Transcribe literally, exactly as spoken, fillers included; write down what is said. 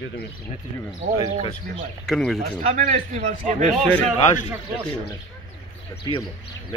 Ne ti ljubim. Ajde, kaži, kaži. Krni mu izučinu. A mene snimaš? Ne seri, kaži, da pijemo nešto. Da pijemo.